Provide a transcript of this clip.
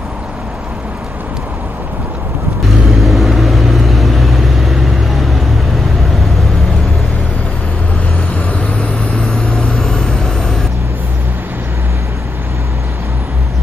(no speech)